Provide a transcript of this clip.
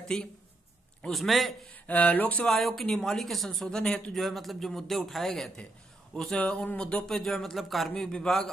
थी, उसमें लोक सेवा आयोग की नियमावली के संशोधन हेतु जो है मतलब जो मुद्दे उठाए गए थे उन मुद्दों पे जो है मतलब कार्मिक विभाग।